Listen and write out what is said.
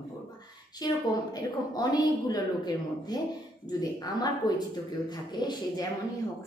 করবা। সেরকম এরকম অনেকগুলো লোকের মধ্যে যদি আমার পরিচিত কেউ থাকে, সে যেমনই হোক।